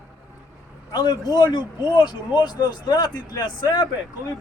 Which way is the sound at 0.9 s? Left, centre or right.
Left.